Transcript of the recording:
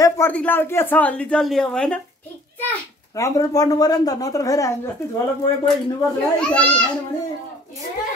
ए प्रतीकलाई के छ हल्ली जल्ली अब होइन? ठिक छ। राम्रो पढ्नु पर्यो नि त, नत्र फेरि हामी जस्तै झोला बोके बोके हिँड्नुपर्छ है, जागिर खाएन भने।